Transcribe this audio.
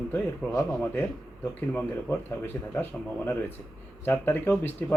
এর প্রভাব আমাদের দক্ষিণবঙ্গের উপর বেশি থাকার সম্ভাবনা রয়েছে। 4 তারিখেও বৃষ্টিপাত।